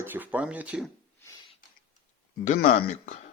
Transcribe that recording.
Пам'яті. Динамік.